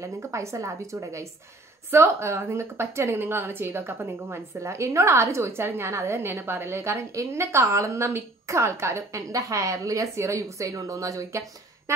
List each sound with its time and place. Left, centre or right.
0.0 s a woman's voice: right
1.9 s a woman's voice: right
4.6 s a woman's voice: right
9.3 s a woman's voice: right